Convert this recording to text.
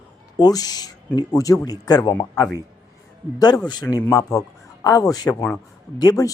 ઉર્સની ઉજવણી કરવામાં આવી. દર વર્ષની માફક આ વર્ષે પણ ગેબન.